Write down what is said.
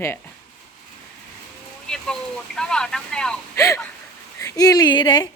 ท้ โอ้ย ยายโบ เซาเว้านำแล้ว อีหลีเด้